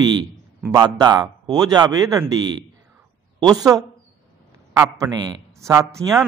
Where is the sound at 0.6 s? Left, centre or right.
Centre.